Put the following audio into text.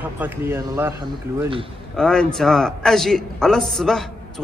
بقات لي أنا، الله يرحم لك الوالد. انت اجي على الصباح.